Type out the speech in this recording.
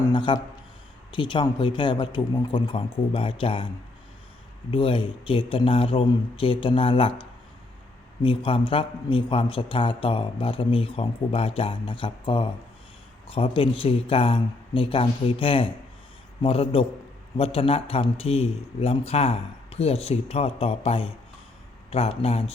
นะครับ ที่ช่องเผยแพร่วัตถุมงคลของครูบาอาจารย์ ด้วยเจตนารมณ์เจตนาหลัก มีความรักมีความศรัทธาต่อบารมีของครูบาอาจารย์นะครับ ก็ขอเป็นสื่อกลางในการเผยแพร่ มรดกวัฒนธรรมที่ล้ำค่าเพื่อสืบทอดต่อไป ตราบนาน